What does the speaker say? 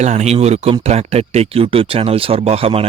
அனைவருக்கும் tractor tech YouTube channel சார்பாக.